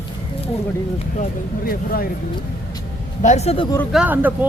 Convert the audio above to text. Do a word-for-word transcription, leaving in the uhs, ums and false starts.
கூடு கட்டி புறாக்கள் நிறைய புறா இருக்குது. வருஷத்துக்கு ஒருக்கா அந்த கோ.